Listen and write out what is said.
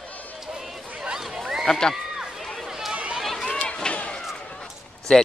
Come, come. Sit.